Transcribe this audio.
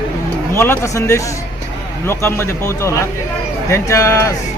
मोलाचा संदेश लोकांमध्ये पोहोचवला. त्यांच्या.